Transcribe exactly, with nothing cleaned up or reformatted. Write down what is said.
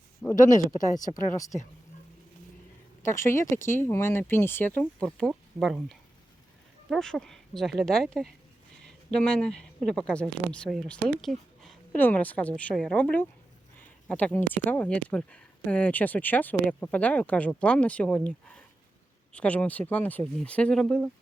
Донизу питається прирости. Так що є такий у мене пенісетум Пурпур Барон. Прошу, заглядайте до мене, буду показувати вам свої рослинки, буду вам розказувати, що я роблю. А так мені цікаво, я тепер е, час від часу, як попадаю, кажу план на сьогодні. Скажу вам свій план на сьогодні. І все зробила.